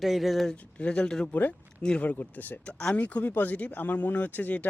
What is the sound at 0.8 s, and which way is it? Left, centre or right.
Speech, left.